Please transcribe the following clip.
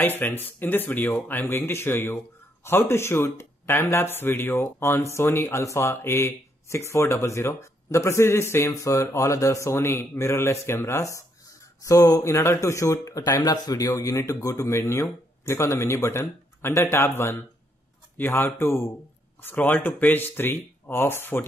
Hi friends, in this video I am going to show you how to shoot time-lapse video on Sony Alpha A6400. The procedure is same for all other Sony mirrorless cameras. So in order to shoot a time-lapse video, you need to go to menu, click on the menu button. Under tab 1, you have to scroll to page 3 of